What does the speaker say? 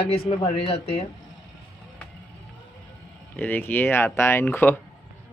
इसमें भरे जाते हैं। ये देखिए आता है इनको।